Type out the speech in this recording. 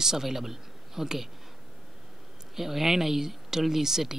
Available. Okay, when I tell these setting.